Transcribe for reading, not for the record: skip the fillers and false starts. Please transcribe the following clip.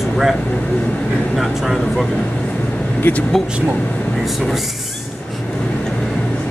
Rap not trying to fucking get your boot smoked. Resources.